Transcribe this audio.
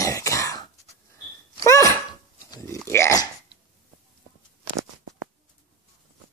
There we go. Ah! Yeah.